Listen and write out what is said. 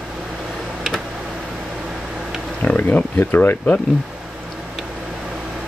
There we go. Hit the right button.